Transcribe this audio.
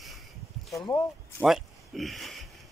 Seulement? Ouais.